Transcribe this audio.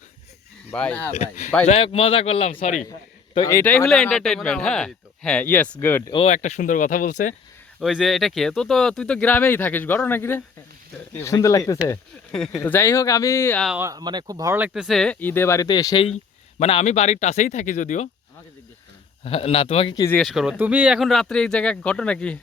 ভাই। যাই হোক, মজা করলাম, সরি। তো এটাই হলো এন্টারটেইনমেন্ট। হ্যাঁ হ্যাঁ, ইয়েস, গুড। ও একটা সুন্দর কথা বলছে। ওই যে এটা কে তো, তো তুই তো গ্রামেই থাকিস, ঘটনা কি রে? সুন্দর লাগতেছে। তো যাই হোক, আমি মানে খুব ভালো লাগতেছে ঈদে বাড়িতে এসেই, মানে আমি বাড়ির কাছেই থাকি যদিও। না, তোমাকে কি জিজ্ঞেস করবো, তুমি এখন রাত্রে এই জায়গায় ঘটনা কি?